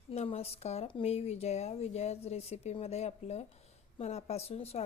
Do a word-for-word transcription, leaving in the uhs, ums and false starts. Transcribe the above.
नमस्कार, मी विजया, विजयाज रेसिपीमध्ये आपलं मनापासून स्वागत.